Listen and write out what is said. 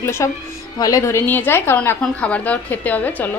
এগুলো সব হলে ধরে নিয়ে যায়, কারণ এখন খাবার দাবার খেতে হবে। চলো।